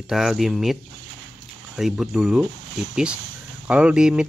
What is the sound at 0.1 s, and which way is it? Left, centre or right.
Speech, centre.